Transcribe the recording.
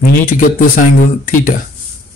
We need to get this angle theta.